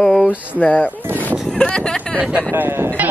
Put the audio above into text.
Oh, snap.